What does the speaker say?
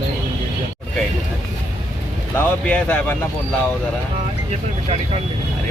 काही नाही. लावा PI साहेबांना फोन लावा जरा. अरे.